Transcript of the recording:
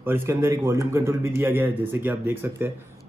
और इसके अंदर एक वॉल्यूम कंट्रोल भी दिया गया है, जैसे कि आप देख सकते हैं।